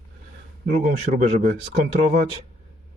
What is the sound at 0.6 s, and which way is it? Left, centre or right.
Speech, right.